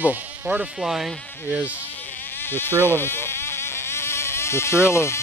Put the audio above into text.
Part of flying is the thrill of